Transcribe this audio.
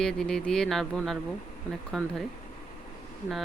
দিয়ে দিয়ে নাড়বো নাড়বো অনেকক্ষণ ধরে।